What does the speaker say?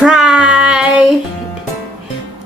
Pride.